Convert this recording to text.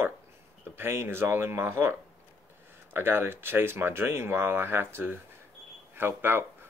The pain is all in my heart. I gotta chase my dream while I have to help out.